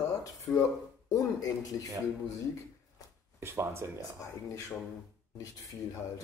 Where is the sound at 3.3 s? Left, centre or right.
Right.